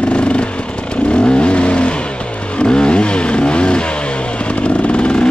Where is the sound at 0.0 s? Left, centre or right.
Left.